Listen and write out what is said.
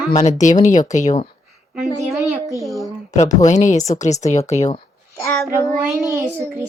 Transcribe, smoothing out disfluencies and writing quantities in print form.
మన దేవుని యొక్కయు, మన దేవుని యొక్కయు, ప్రభు అయిన యేసుక్రీస్తు యొక్కయు, ప్రభు అయిన యేసుక్రీస్తు.